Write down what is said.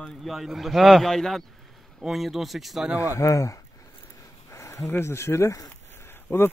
Yaylımda şu an yaylan 17-18 tane var. Ha. Arkadaşlar şöyle. O da